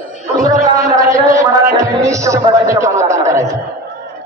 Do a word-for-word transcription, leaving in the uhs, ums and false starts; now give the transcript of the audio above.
दुसरं काम करायचं, मराठ्यांनी शंभर टक्के मतदान करायचं.